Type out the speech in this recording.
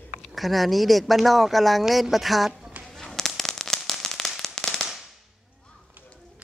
ขณะนี้เด็กบ้านนอกกำลังเล่นประทัด